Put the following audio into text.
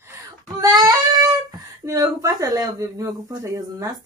Man, nimekupata leo babe, nimekupata. You're nasty.